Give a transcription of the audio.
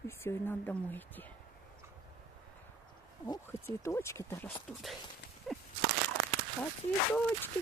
И все, и надо домой идти. Ох, и цветочки-то растут. А цветочки.